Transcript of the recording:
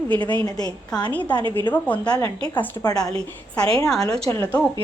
విలువైనదే. కానీ దాని విలువ పొందాలంటే కష్టపడాలి. సరైన ఆలోచనలతో.